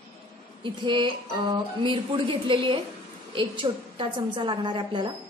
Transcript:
इथे मिरपूड घेतलेली आहे, एक छोटा चमचा लागणार आहे आपल्याला.